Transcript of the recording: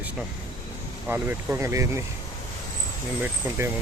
చేసినాం. వాళ్ళు పెట్టుకోగలేంది, మేము పెట్టుకుంటే.